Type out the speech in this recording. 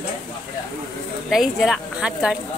ताई, जरा हात काढ.